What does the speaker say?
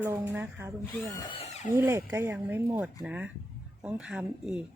ลงนะคะเพื่อนๆนี่เหล็กก็ยังไม่หมดนะ ต้องทำอีก